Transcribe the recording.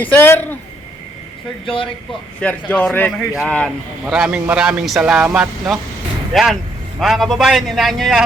Sir Sir Jorek po. Sir Jorek, yan. Maraming maraming salamat, no? Yan, mga kababayan, inaanyayahan.